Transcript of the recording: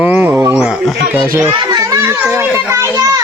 Oo nga. Kaso, Tag-init kaya, tag-araw.